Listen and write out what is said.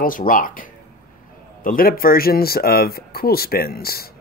Rock. The lit up versions of Cool Spinz.